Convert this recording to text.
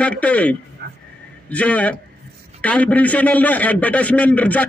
Tei je Kalbri channel no advertisement rwjak.